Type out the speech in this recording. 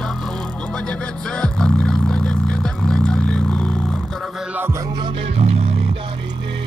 Тупо дефицит, от грязной девки дымный Голливуд. Каравелла, ганджа.